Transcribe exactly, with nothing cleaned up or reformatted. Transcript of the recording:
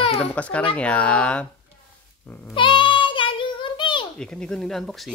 Kita buka sekarang ya. Hei, jangan digunting. Iya kan ini unboxing.